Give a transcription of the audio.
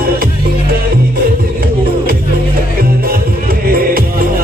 Dari belenggu bebas, sekarang bebas.